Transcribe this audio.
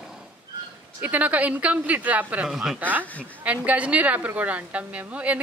ఇతను ఒక incomplete wrapper అనమాట. అండ్ గజనీ ర్యాపర్ కూడా అంటాం మేము.